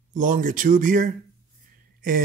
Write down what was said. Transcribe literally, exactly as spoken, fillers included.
Longer tube here.